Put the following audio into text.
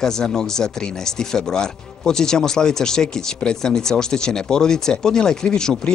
Zakazanog za 13. februar. Podsjećamo, Slavica Šćekić, predstavnica oštećene porodice, podnijela je krivičnu prijavu.